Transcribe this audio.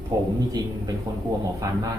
ผมจริงๆเป็นคนกลัวหมอฟันมาก